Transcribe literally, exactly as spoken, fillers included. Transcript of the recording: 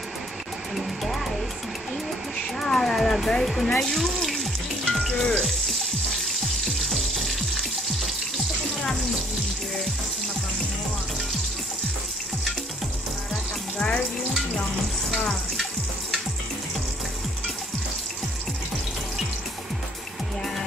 Ayan guys, mainit na siya. Lalagay ko na yung ginger. Gusto ko maraming ginger kasi mabango. Para tanggal yung langsa. Ayan.